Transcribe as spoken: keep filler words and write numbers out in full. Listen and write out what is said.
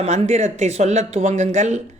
மந்திரத்தை சொல்லத் துவங்குங்கள்.